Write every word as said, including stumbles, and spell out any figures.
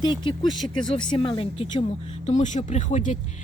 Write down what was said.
Деякі кущики зовсім маленькі. Чому? Тому що приходять.